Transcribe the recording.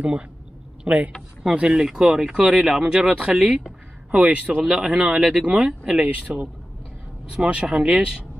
اي مو مثل الكوري، الكوري لا مجرد تخليه هو يشتغل، لا هنا له دقمة الا يشتغل. بس ما شحن ليش؟